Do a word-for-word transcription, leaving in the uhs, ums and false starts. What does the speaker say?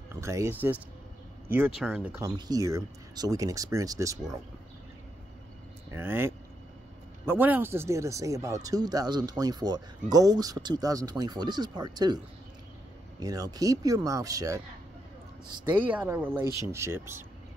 Okay, it's just your turn to come here so we can experience this world. All right. But what else is there to say about two thousand twenty-four? Goals for two thousand twenty-four. This is part two. You know, keep your mouth shut. Stay out of relationships.